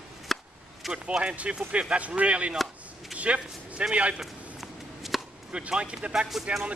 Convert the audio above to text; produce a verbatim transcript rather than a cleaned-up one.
Good, forehand two foot pivot. That's really nice. Shift, semi-open. Good, try and keep the back foot down on the